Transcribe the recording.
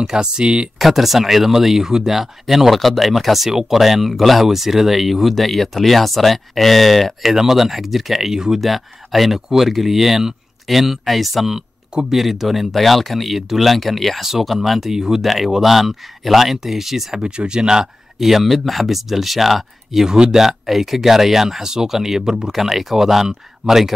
Kaasi ka tirsan ciidamada Yuhuudda in warqadda ay markaasi u qoreen golaha wasiirada Yuhuudda iyo taliyaha sare ee ciidamadan xagjirka ee Yuhuudda, ayna ku wargeliyeen in aysan ku biiri doonin dagaalkan iyo duulaankan iyo xasuuqan maanta Yuhuudda ay wadaan ilaa inta heshiis xabajoojin ah iyo mid maxabis dalsho ah Yuhuudda ay ka gaarayaan xasuuqan iyo burburkan ay ka wadaan marinka.